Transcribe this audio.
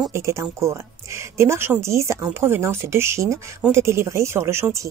Était en cours. Des marchandises en provenance de Chine ont été livrées sur le chantier.